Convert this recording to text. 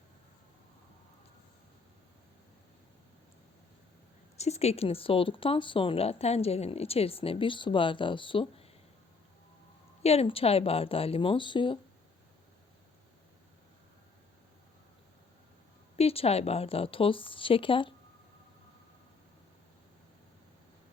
Cheesecake'iniz soğuduktan sonra tencerenin içerisine 1 su bardağı su, yarım çay bardağı limon suyu, 1 çay bardağı toz şeker.